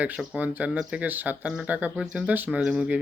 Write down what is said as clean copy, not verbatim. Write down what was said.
155 থেকে 57 টাকা পর্যন্ত সোনালী মুরগি।